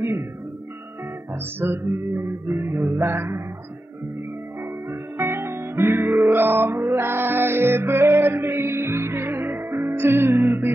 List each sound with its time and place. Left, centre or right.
1.3 s music: right
5.1 s music: right